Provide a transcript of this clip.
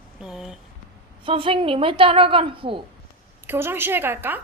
네. 선생님을 따라간 후 교장실에 갈까?